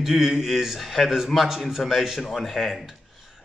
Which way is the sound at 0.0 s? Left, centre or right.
Centre.